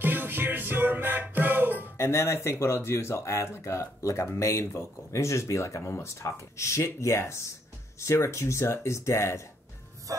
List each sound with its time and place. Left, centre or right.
0.0 s music: right
2.0 s speech: left